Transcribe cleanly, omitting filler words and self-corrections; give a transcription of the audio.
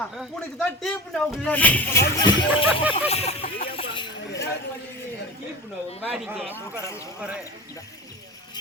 உனக்கு தான் டீப் நவுக்குல. வாடிக்கை.